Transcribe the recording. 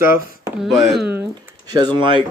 Stuff, but she doesn't like.